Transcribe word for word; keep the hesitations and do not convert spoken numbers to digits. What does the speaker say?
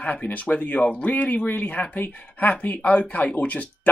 Happiness, whether you are really, really happy, happy, okay, or just